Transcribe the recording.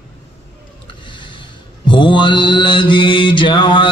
هو الذي جعل.